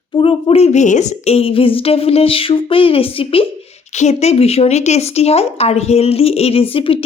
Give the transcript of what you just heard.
পুরোপুরি ভেজ এই ভেজিটেবলের স্যুপের রেসিপি খেতে ভীষণই টেস্টি হয় আর হেলদি এই রেসিপিটি।